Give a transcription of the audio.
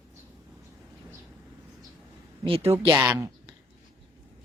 มีทุกอย่าง